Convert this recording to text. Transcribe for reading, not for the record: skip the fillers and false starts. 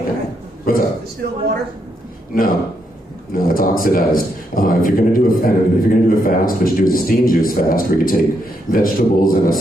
What's up? Distilled water? No. No, it's oxidized. If you're going to do a fast, what you do is a steam juice fast, where you take vegetables and a